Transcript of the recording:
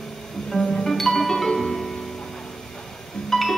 (no speech)